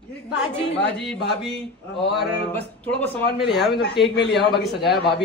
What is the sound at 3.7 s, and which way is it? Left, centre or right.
Speech, left.